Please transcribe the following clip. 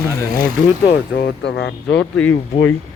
મોઢું તો જો તમે આમ જો તો એ ઊભો.